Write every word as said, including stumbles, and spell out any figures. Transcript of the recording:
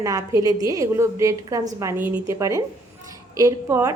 না ফেলে দিয়ে এগুলো ব্রেড ক্রামস বানিয়ে নিতে পারেন। এরপর।